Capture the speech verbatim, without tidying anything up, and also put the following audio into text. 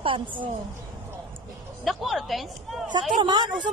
Pants. Oh. Dako ra tens. Sakto man, uso.